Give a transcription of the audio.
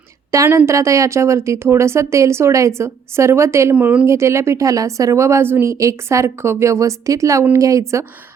त्यानंतर आता याच्यावरती थोडंसं तेल सोडायचं. सर्व तेल मळून घेतलेल्या पिठाला सर्व बाजूनी एकसारखं व्यवस्थित लावून घ्यायचं.